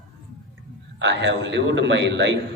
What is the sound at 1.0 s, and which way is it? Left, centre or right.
A man's voice, right.